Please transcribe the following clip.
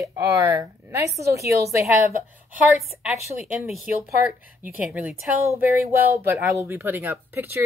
Are nice little heels. They have hearts actually in the heel part. You can't really tell very well, but I will be putting up pictures.